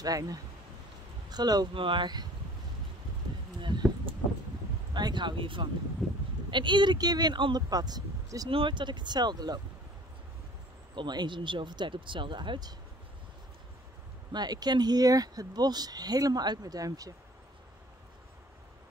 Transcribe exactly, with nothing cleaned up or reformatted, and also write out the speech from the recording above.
Zwijnen. Geloof me maar. En, uh, maar ik hou hiervan. En iedere keer weer een ander pad. Het is nooit dat ik hetzelfde loop. Ik kom wel eens in zoveel tijd op hetzelfde uit. Maar ik ken hier het bos helemaal uit mijn duimpje.